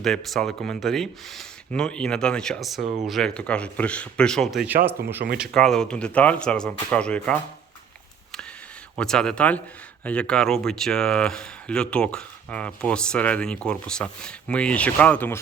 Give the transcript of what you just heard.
Людей писали коментарі. Ну і на даний час вже, як то кажуть, прийшов той час, тому що ми чекали одну деталь. Зараз вам покажу, яка. Оця деталь, яка робить льоток посередині корпуса. Ми її чекали, тому що.